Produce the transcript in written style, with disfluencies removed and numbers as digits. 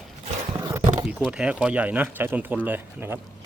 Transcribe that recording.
อีโก้แท้คอใหญ่นะ ใช้ทนๆเลยนะครับ